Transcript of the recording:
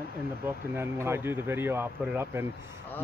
In the book, and then when I do the video, I'll put it up and.